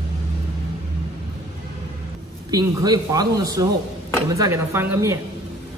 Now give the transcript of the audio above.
饼可以滑动的时候，我们再给它翻个面。